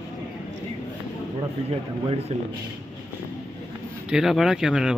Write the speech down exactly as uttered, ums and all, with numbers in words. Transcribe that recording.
थोड़ा पीछे वाइड से लेना। तेरा बड़ा कैमरा।